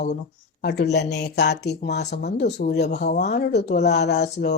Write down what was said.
అటులనే కార్తీక మాసమందు సూర్యభగవానుడు తులారాశిలో.